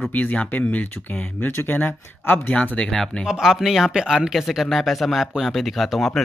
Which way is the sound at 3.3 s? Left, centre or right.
Centre.